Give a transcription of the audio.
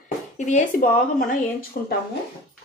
ఇది వేసి బాగా మనం వేయించుకుంటాము.